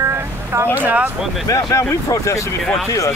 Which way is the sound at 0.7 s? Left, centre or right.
Right.